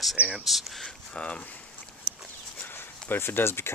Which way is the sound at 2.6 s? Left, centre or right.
Left.